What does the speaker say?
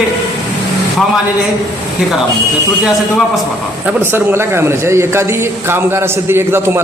Form आलेले आहेत, हे करा म्हणजे त्रुटी असेल तर वापस पाठवा. नाही, पण सर, मला काय म्हणायचं आहे, एखादी कामगार असेल तर एकदा तुम्हाला.